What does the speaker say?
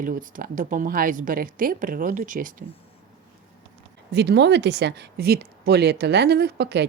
Людства, допомагають зберегти природу чистою. Відмовитися від поліетиленових пакетів.